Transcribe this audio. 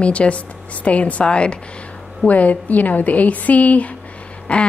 Me just stay inside with, you know, the AC.